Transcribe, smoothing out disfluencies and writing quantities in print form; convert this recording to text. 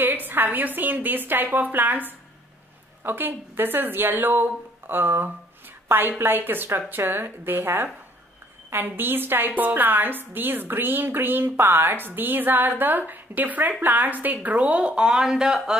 Kids, have you seen these type of plants? Okay, this is yellow pipe-like structure they have. And these type of plants, these green, green parts, these are the different plants. They grow on the